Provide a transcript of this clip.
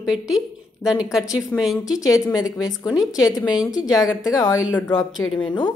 పెట్టి దాన్ని కర్చీఫ్ మేయించి చేతి మీదకి వేసుకొని చేతి మేయించి జాగ్రత్తగా ఆయిల్లో డ్రాప్ చేయడమేను.